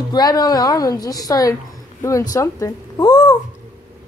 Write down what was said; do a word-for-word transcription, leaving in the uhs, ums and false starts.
Grabbing on my arm and just started doing something. Woo!